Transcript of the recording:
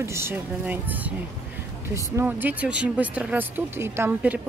Дешевле найти. То есть, ну, дети очень быстро растут, и там.